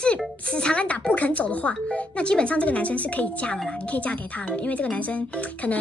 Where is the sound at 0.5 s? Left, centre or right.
Left.